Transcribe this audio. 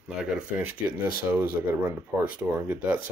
Now I got to finish getting this hose. I got to run to the parts store and get that.